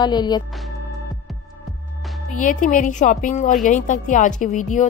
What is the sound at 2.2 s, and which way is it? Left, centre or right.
Speech, left.